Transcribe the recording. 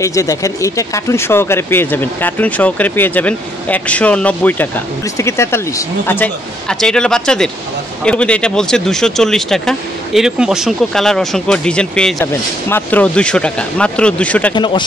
এই যে দেখেন, এটা কার্টুন সহকারে পেয়ে যাবেন, কার্টুন সহকারে পেয়ে যাবেন 190 টাকা, 40 থেকে 43। আচ্ছা আচ্ছা, এটা হলো বাচ্চাদের, এরকম এটা বলছে 240 টাকা। এরকম অসংখ্য কালার, অসংখ্য ডিজাইন পেয়ে যাবেন মাত্র 200 টাকা, মাত্র 200 টাকা।